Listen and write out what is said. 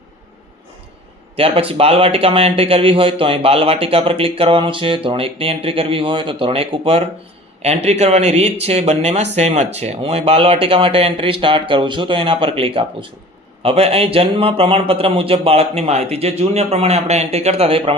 ત્યાર પછી બાલવાટિકામાં એન્ટ્રી કરવી હોય તો અહીં બાલવાટિકા પર ક્લિક કરવાનું છે. ધોરણ 1ની એન્ટ્રી કરવી હોય તો ધોરણ 1 ઉપર. એન્ટ્રી કરવાની રીત છે બંનેમાં સેમ જ છે. હું અહીં બાલવાટિકા માટે એન્ટ્રી સ્ટાર્ટ કરું છું, તો એના પર ક્લિક આપું છું. હવે અહીં જન્મ પ્રમાણપત્ર મુજબ બાળકની માહિતી, જે જૂન્ય પ્રમાણે આપણે એન્ટ્રી કરતા હતા એ પ્રમાણે.